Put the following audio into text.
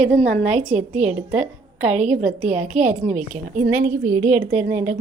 ഇത് നന്നായി ചെത്തിയെടുത്ത് കഴുകി വൃത്തിയാക്കി അരിഞ്ഞു വെക്കണം. ഇന്നെനിക്ക് വീഡിയോ എടുത്തു തരുന്ന എന്റെ